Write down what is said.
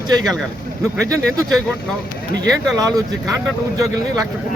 చేయగలగాలి. నువ్వు ప్రజెంట్ ఎందుకు చేయకుంటున్నావు? నీకేంటో ఆలోచించి కాంట్రాక్ట్ ఉద్యోగుల్ని 1,00,000.